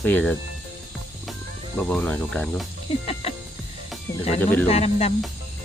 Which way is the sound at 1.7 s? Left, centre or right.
Centre.